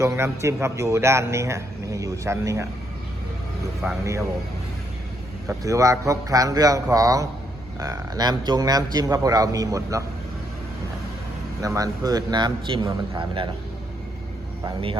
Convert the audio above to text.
จงน้ำจิ้มครับอยู่ด้านนี้ฮะนี่อยู่ชั้นนี้ฮะ อยู่ฝั่งนี้ครับผม ก็ถือว่าครบครันเรื่องของ น้ำจงน้ำจิ้มครับพวกเรามีหมดเนาะ น้ำมันพืชน้ำจิ้มมันถ่ายไม่ได้หรอก ฝั่งนี้ครับ